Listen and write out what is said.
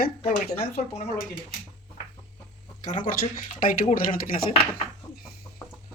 വെള്ളം ഒഴിക്കാം. ഞാൻ സ്വല്പം കൂടെ വെള്ളം ഒഴിക്കില്ല, കാരണം കുറച്ച് ടൈറ്റ് കൂടുതലാണ് തിക്നെസ്.